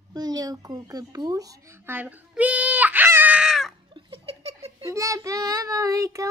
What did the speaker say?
Koekenpoes.